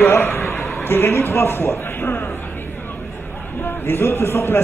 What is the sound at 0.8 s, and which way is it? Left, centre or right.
A man's voice, left.